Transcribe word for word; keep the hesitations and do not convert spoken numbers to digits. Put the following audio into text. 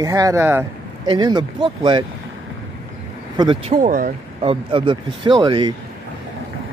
Had a, and in the booklet for the tour of, of the facility,